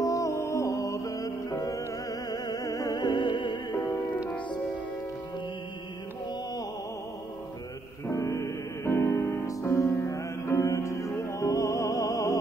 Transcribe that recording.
Beloved place, beloved place, and yet you are.